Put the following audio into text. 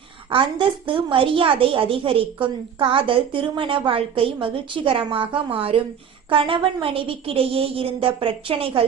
அந்தஸ்து மரியாதை அதிகரிக்கும். காதல் திருமண வாழ்க்கை மகிழ்ச்சிகரமாக மாறும். கணவன் மனைவிக்கிடையே இருந்த பிரச்சனைகள்